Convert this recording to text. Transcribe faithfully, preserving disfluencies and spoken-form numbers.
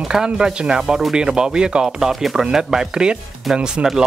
ខាន់រចនាបថរូបរាងរបស់វាក៏ផ្ដល់ភាពប្រណិតបែបក្រៀតនិងស្និទ្ធ។